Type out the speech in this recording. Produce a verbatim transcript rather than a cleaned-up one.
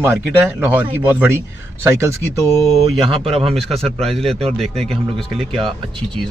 Market है लाहौर की, बहुत बड़ी साइकिल्स की। तो यहाँ पर अब हम इसका सरप्राइज लेते हैं और देखते हैं कि हम लोग इसके लिए क्या अच्छी चीज़।